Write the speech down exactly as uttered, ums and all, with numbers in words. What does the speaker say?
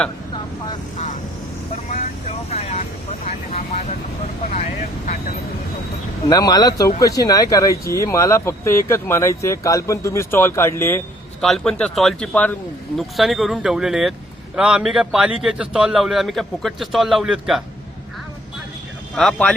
Permanent सेवक आहे आम्ही पण आणि हा माझा नंबर पण आहे खात्याला तुम्ही चौकशी ना, मला चौकशी नाही करायची. मला फक्त एकच म्हणायचे, काल पण तुम्ही स्टॉल काढले, काल पण त्या स्टॉलची फार नुकसानी करून ठेवलेले आहेत. राव, आम्ही काय पालिकेचे स्टॉल लावले? आम्ही काय फुकटचे स्टॉल लावलेत का? हा, पालिका. हा, पालिका.